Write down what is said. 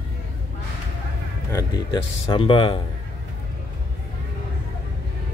Adidas Samba.